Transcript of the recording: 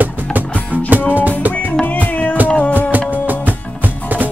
De um menino.